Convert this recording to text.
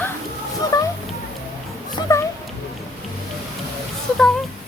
수달? 수달? 수달?